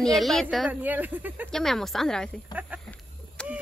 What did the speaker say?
Danielito. Daniel. Yo me llamo Sandra, a veces.